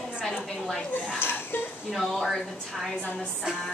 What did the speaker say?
Have anything like that, you know, or the ties on the side.